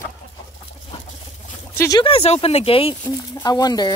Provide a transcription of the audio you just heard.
Did you guys open the gate? I wonder.